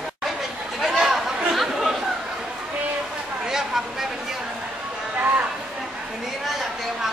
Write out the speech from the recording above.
ไม่เป็นกินข้าวครับ วันนี้พาคุณแม่ไปเที่ยวนะ วันนี้ถ้าอยากเจอพา